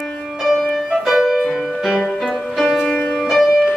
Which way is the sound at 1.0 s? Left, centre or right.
Centre.